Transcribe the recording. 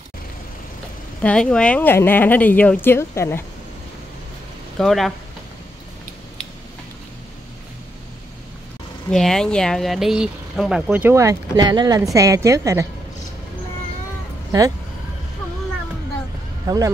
Tới quán rồi, Na nó đi vô trước rồi nè. Cô đâu? Dạ giờ đi ông bà cô chú ơi, Na nó lên xe trước rồi nè. Hả? Không nằm được. Không nằm.